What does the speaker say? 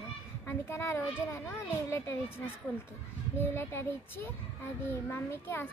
అందుకని ఆ రోజు నేను లీవ్ లెటర్ ఇచ్చిన స్కూల్కి. లీవ్ లెటర్ ఇచ్చి అది మమ్మీకి.